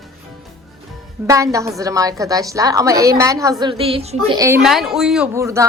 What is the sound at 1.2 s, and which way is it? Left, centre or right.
A woman's voice, centre.